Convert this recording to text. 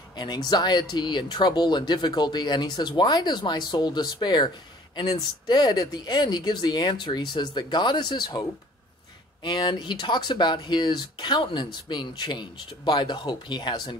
and anxiety and trouble and difficulty. And he says, why does my soul despair? And instead, at the end, he gives the answer. He says that God is his hope, and he talks about his countenance being changed by the hope he has in